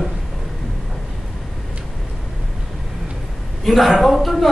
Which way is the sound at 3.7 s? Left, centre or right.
Centre.